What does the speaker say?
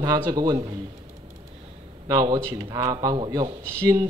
他这个问题，那我请他帮我用新。